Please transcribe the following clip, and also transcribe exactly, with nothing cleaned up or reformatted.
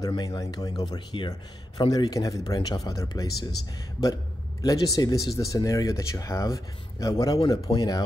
Main line going over here. From there you can have it branch off other places. But let's just say this is the scenario that you have. Uh, what I want to point out